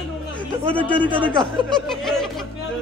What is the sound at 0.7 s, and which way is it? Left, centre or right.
A man's voice, centre.